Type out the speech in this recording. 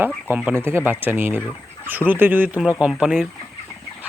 Company থেকে বাচ্চা নিয়ে নেবে। শুরুতে যদি তোমরা কোম্পানির